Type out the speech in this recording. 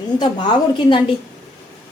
ఎంత బాగా ఉడికిందండి.